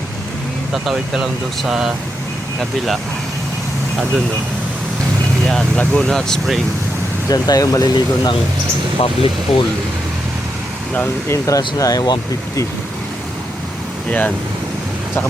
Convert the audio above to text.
Tatawid ka lang doon sa kabila. Andun, no. Yan, Laguna Hot Spring. Diyan tayo maliligo ng public pool. Ng entrance na ay 150. Yan. Saka